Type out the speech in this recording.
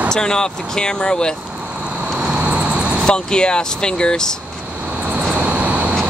Turn off the camera with funky ass fingers.